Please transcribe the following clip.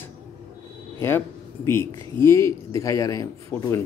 Have beak, ये दिखाए जा रहे हैं फोटो।